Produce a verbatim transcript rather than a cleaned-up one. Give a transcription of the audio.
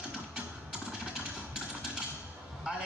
Ale.